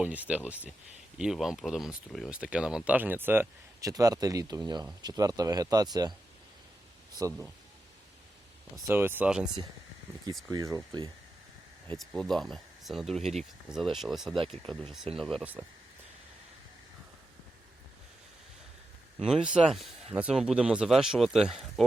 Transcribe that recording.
Повній стиглості. І вам продемонструю. Ось таке навантаження. Це четверте літо в нього, четверта вегетація в саду. Ось це ось саджанці Нікітської жовтої. Геть з плодами. Це на другий рік залишилося декілька, дуже сильно виросли. Ну і все. На цьому будемо завершувати.